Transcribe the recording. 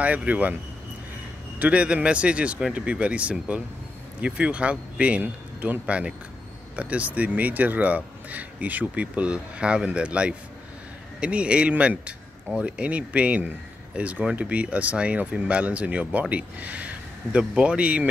Hi everyone. Today the message is going to be very simple. If you have pain, don't panic. That is the major issue people have in their life. Any ailment or any pain is going to be a sign of imbalance in your body. The body